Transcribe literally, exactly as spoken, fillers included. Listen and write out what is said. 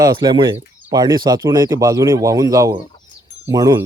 असल्यामुळे पाणी साचू नये, ते बाजूने वाहून जावं म्हणून.